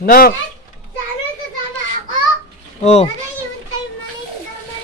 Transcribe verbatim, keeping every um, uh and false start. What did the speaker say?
Nak! Sana kasama ako? Oh. Sana yung tayo.